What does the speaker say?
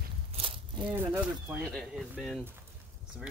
And another plant that has been severely